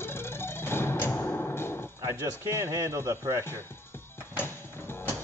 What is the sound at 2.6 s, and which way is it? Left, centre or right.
Speech, right.